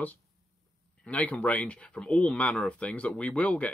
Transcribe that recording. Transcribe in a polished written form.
They can range from all manner of things that we will get